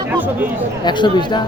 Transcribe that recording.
120 না?